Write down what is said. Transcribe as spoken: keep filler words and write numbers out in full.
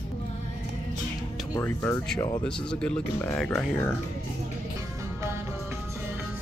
Tory Burch, y'all. This is a good looking bag right here.